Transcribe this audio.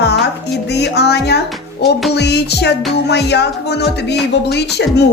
Так, іди, Аня, обличчя, думай, як воно тобі і в обличчя дмухати.